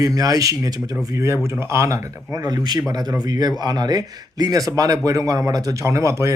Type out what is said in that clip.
အများကြီးရှိနေကျွန်တော်ဗီဒီယိုရိုက်ဖို့ကျွန်တော်အားနာတယ်ပေါ့နော်။ဒါလူရှိမှဒါကျွန်တော်ဗီဒီယိုရိုက်ဖို့အားနာတယ်။လီနဲ့စပါနဲ့ပွဲတုန်းကတော့မှဒါကျွန်တော်ဂျောင်ထဲမှာသွား။